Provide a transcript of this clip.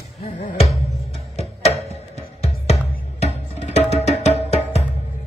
(no speech)